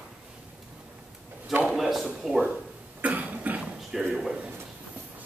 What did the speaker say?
Don't let support scare you away from this.